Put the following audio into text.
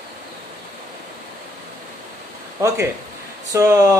Okay, so.